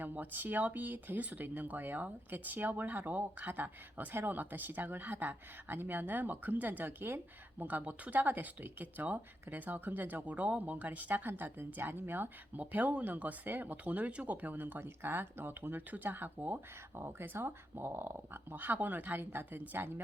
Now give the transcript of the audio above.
뭐 취업이 될 수도 있는 거예요. 이렇게 취업을 하러 가다, 새로운 어떤 시작을 하다, 아니면은 뭐 금전적인 뭔가 뭐 투자가 될 수도 있겠죠. 그래서 금전적으로 뭔가를 시작한다든지 아니면 뭐 배우는 것을 뭐 돈을 주고 배우는 거니까 돈을 투자하고 그래서 뭐 학원을 다닌다든지 아니면.